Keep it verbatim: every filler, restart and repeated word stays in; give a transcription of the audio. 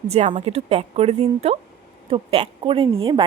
যে আমাকে একটু প্যাক করে দিন তো। তো প্যাক করে নিয়ে।